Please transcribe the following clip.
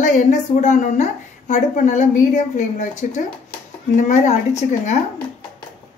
நல்லா எண்ணெய் சூடானோன்னா அடுப்பை நல்லா மீடியம் ஃப்ளேமில் வச்சுட்டு இந்த மாதிரி அடிச்சுக்கோங்க.